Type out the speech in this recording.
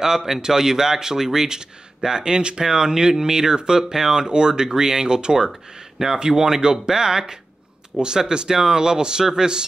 Up until you've actually reached that inch, pound, newton meter, foot pound, or degree angle torque. Now, if you want to go back, we'll set this down on a level surface.